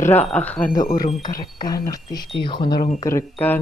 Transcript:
Ra aganda urunkaraka nartihti.